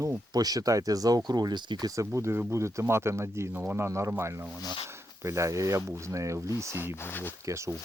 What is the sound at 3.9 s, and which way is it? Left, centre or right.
Speech, right.